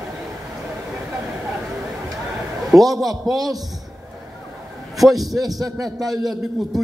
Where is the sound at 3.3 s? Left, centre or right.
Right.